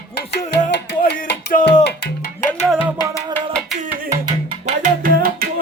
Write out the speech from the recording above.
உசுரே போயிருச்சோ என்னதான் நினைச்சி பயந்தே.